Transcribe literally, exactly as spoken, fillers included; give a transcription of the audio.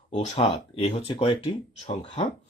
ও সাত, এই হচ্ছে কয়েকটি সংখ্যা।